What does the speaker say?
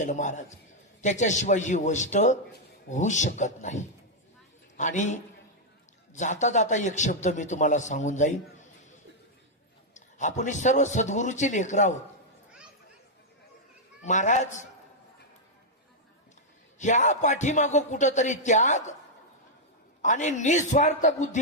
महाराज, त्याच्याशिवाय ही गोष्ट होऊ शकत नाही. आणि जाता जाता एक शब्द मी तुम्हाला सांगून जाईल. आपण सर्व सद्गुरूचे लेकर आहोत महाराज. ह्या पाठीमागं कुठंतरी त्याग आणि निस्वार्थ बुद्धी.